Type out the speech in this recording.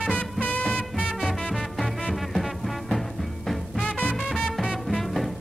(no speech)